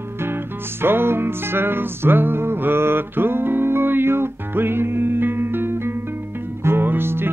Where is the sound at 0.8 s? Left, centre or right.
Right.